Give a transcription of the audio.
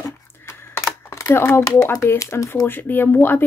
They are water-based, unfortunately, and water-based.